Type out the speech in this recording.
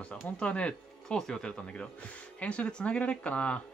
本当はね、通す予定だったんだけど、編集でつなげられっかな。